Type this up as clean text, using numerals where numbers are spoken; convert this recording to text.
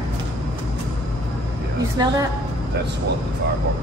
You smell that? That's what the fire department.